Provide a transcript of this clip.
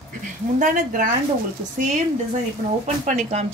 முந்தான கிராண்ட் உங்களுக்கு same design இப்போ நான் ஓப்பன் பண்ணி காமிச்ச.